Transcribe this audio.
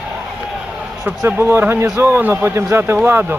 Щоб це було організовано, потім взяти владу.